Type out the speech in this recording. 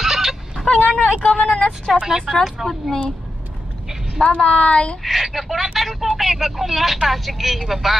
Ay, ngano, ikaw man na na-stress. Na-stress pud me. Bye-bye. Nakuratan ko kay bagong mata. Sige, bye-bye.